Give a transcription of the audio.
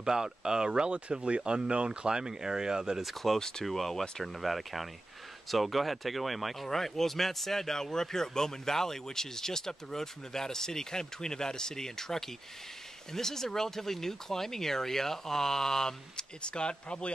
About a relatively unknown climbing area that is close to western Nevada County. So go ahead, take it away, Mike. All right. Well, as Matt said, we're up here at Bowman Valley, which is just up the road from Nevada City, kind of between Nevada City and Truckee. And this is a relatively new climbing area. It's got probably